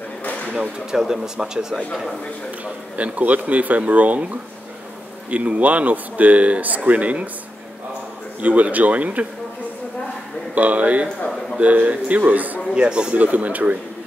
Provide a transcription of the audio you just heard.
You know, to tell them as much as I can. And correct me if I'm wrong, in one of the screenings, you were joined by the heroes of the documentary.